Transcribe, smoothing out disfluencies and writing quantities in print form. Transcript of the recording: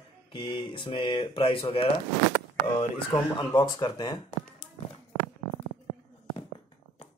कि इसमें प्राइस वगैरह, और इसको हम अनबॉक्स करते हैं।